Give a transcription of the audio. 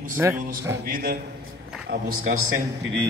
O Senhor nos convida a buscar sempre.